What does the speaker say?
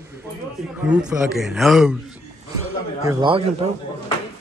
Who fucking knows? You're vlogging, bro.